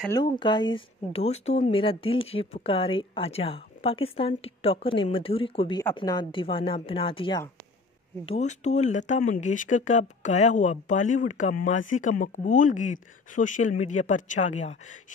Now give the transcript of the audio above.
Hello guys, दोस्तों मेरा दिल ये पुकारे आजा। पाकिस्तान टिकटॉकर ने मधुरी को भी अपना दीवाना बना दिया। दोस्तों लता मंगेशकर का गाया हुआ बॉलीवुड का माजी का मकबूल गीत सोशल मीडिया पर छा गया।